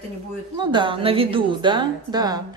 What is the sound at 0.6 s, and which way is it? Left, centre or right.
A woman's voice, centre.